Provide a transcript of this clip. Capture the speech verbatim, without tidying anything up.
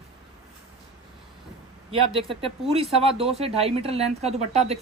ये आप देख सकते हैं पूरी सवा दो से ढाई मीटर लेंथ का दुपट्टा आप देख।